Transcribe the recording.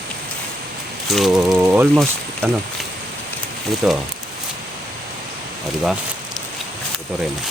So almost ano dito. O, di ba? Ito rin.